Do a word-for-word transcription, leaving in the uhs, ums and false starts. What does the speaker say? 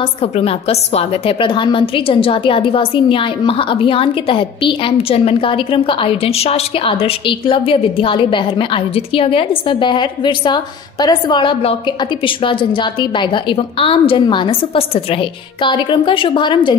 खबरों में आपका स्वागत है। प्रधानमंत्री जनजाति आदिवासी न्याय महाअभियान के तहत पीएम जनमन कार्यक्रम का आयोजन शासकीय आदर्श एकलव्य विद्यालय बैहर में आयोजित किया गया, जिसमें बैहर, विरसा, परसवाड़ा ब्लॉक के अति पिछड़ा जनजाति, बैगा एवं आम जनमानस उपस्थित रहे। कार्यक्रम का शुभारंभ।